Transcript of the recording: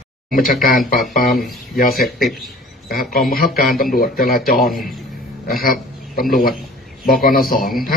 บัญชาการปราบปรามยาเสพติดนะครับกองบังคับการตำรวจจราจร นะครับตำรวจบกน.2